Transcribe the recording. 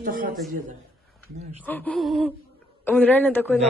Это хата деда. Он реально такой.